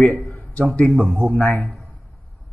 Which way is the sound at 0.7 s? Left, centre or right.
Centre.